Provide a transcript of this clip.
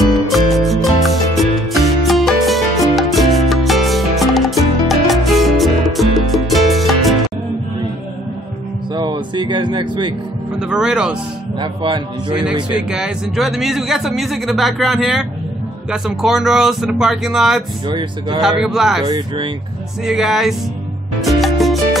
So, see you guys next week. From the Varretos. Have fun. Enjoy See you next week, guys. Enjoy the music. We got some music in the background here. We got some cornrows in the parking lots. Enjoy your cigar. Just having a blast. Enjoy your drink. See you guys.